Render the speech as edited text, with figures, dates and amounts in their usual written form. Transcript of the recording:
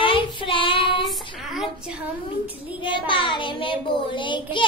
Hi friends, आज हम बिजली के बारे में बोलेंगे।